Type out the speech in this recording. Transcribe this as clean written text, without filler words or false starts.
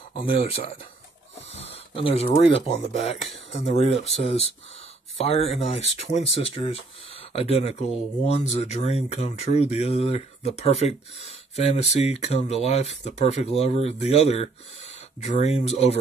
On the other side. And there's a read up on the back, and the read up says, Fire and Ice, twin sisters, identical. One's a dream come true, the other, the perfect fantasy come to life, the perfect lover, the other, dreams over.